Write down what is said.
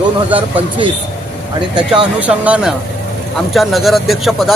2025 आणि त्याच्या अनुषंगानं आमच्या नगराध्यक्ष पदा.